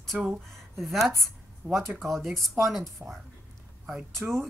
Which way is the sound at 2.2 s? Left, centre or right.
Right.